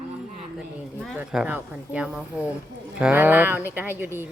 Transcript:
ก็ดีดีก็ ครับ เข้าขันเจ้ามาโฮม ครับ มาลาวนี่ก็ให้อยู่ดี